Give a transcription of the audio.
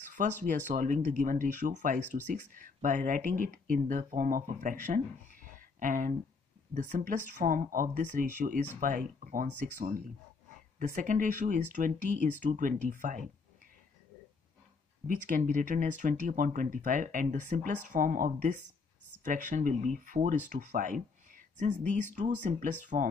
First we are solving the given ratio 5:6 by writing it in the form of a fraction, and the simplest form of this ratio is 5 upon 6 only. The second ratio is 20 is to 25, which can be written as 20 upon 25, and the simplest form of this fraction will be 4 is to 5. Since these two simplest forms